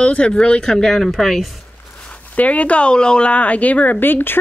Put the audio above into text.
Those have really come down in price. There you go, Lola. I gave her a big treat.